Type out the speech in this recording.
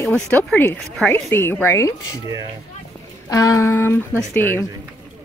It was still pretty pricey, right? Yeah. Let's see. Crazy.